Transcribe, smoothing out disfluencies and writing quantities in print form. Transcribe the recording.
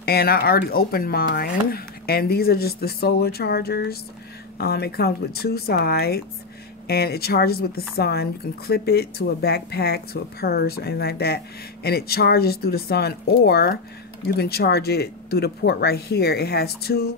And I already opened mine. And these are just the solar chargers. It comes with two sides and it charges with the sun. You can clip it to a backpack, to a purse, or anything like that. And it charges through the sun, or you can charge it through the port right here. It has two.